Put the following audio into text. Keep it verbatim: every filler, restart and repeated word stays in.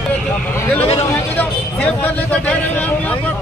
ये लोगों को लेके जाओ, सेव कर लेते ठहरे हुए हम यहाँ पर।